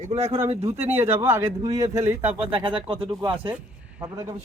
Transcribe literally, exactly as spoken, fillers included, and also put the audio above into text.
এগুলো এখন আমি ধুতে নিয়ে যাব, আগে ধুইয়ে ফেলি, তারপর দেখা যাক কতটুকু আসে। আপনাদেরকে আমি।